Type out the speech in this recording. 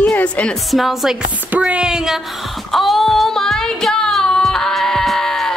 Is, and it smells like spring. Oh my god!